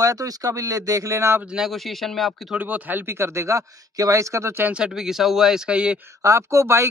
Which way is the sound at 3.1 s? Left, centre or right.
Right.